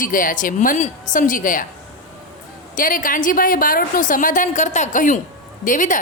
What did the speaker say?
ગયા છે, મન સમજી ગયા. ત્યારે કાનજીભાઈએ બારોટનું સમાધાન કરતા કહ્યું, દેવીદાસ.